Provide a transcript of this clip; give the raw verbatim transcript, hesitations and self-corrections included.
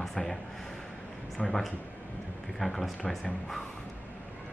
Saya sampai pagi ketika kelas dua S M U.